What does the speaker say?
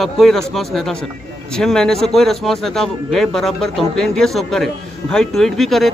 कोई रिस्पांस नहीं था सर, 6 महीने से कोई रिस्पांस नहीं था। गए बराबर कंप्लेन दिए, सब करे भाई, ट्वीट भी करे।